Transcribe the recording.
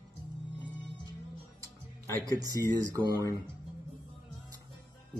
I could see this going.